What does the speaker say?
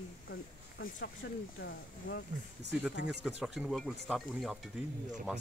Construction work. You see, the thing is, construction work will start only after the